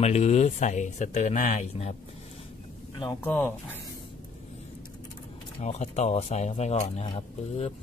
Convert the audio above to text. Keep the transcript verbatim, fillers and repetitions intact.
มารื้อใส่สเตอร์หน้าอีกนะครับ เราก็ เอาข้อต่อใส่เข้าไปก่อนนะครับปึ๊บ